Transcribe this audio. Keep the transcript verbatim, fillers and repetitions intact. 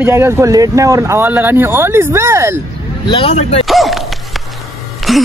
जाएगा, उसको लेटना है और आवाज लगानी है all is well, लगा सकता है।